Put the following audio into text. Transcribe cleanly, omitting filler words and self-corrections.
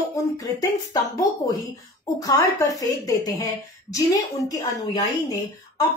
उन कृत्रिम स्तंभों को ही उखाड़ कर फेंक देते हैं जिन्हें उनके अनुयायी ने।